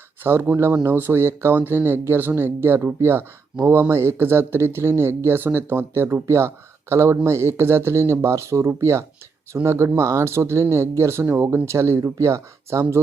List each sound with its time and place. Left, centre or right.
0.2 s speech: right
12.0 s speech: right